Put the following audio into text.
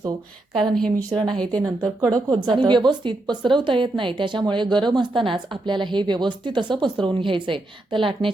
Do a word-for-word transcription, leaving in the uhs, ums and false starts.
कारण हे मिश्रण आहे ते नंतर कडक होत जातं, व्यवस्थित पसरवता येत नाही. त्याच्यामुळे गरम असतानाच आपल्याला हे व्यवस्थित असं पसरवून घ्यायचंय. तर लाटण्याच्या.